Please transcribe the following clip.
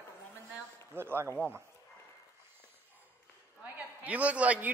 A woman now? You look like a woman. You look like you.